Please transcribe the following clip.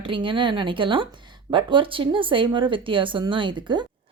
நினைக்கலாம். பட் ஒரு சின்ன செய்முறை வித்தியாசம்தான் இதுக்கு.